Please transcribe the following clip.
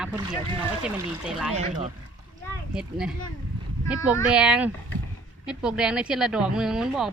คนเดียวพี่น้องก็จะมันดีใจร้ายเลยเห็ดนะ เห็ดปวกแดง เห็ดปวกแดงในเทียละดอกหนึงมันบอก